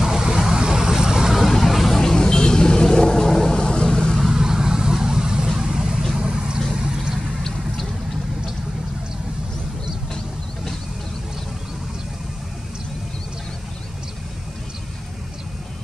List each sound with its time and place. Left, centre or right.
0.0 s vehicle: centre
1.6 s vehicle: centre
2.0 s vehicle: centre
4.2 s vehicle: centre